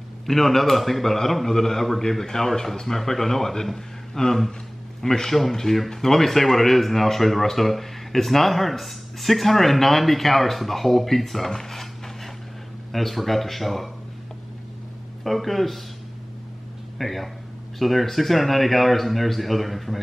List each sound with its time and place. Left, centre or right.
0.3 s a man's voice: centre
15.2 s speech: centre
17.0 s speech: centre